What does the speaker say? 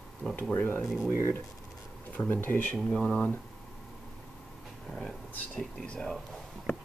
Don't have to worry about any weird fermentation going on. Alright, let's take these out.